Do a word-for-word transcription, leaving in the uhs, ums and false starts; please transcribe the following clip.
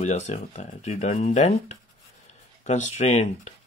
वजह से होता है, रिडंडेंट कंस्ट्रेंट।